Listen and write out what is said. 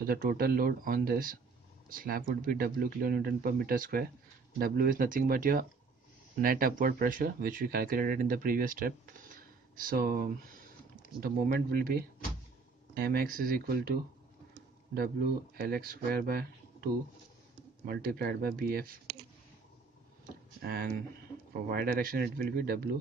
So the total load on this slab would be W kilonewton per meter square. W is nothing but your net upward pressure, which we calculated in the previous step. So the moment will be mx is equal to W Lx square by 2 multiplied by BF, and for y direction it will be W.